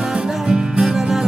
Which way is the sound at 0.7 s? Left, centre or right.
Centre.